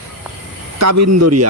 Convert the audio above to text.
কাবিন দরিয়া।